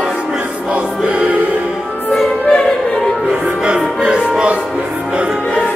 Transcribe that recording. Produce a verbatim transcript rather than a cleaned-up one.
Christmas Day. Sing Merry Merry Merry Merry Christmas, Merry Merry.